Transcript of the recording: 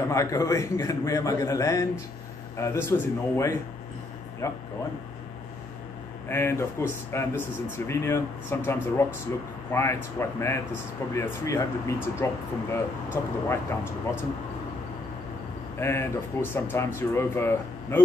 Am I going and where am I going to land? This was in Norway. Yeah, go on. And of course, this is in Slovenia. Sometimes the rocks look quite, quite mad. This is probably a 300-meter drop from the top of the white down to the bottom. And of course, sometimes you're over no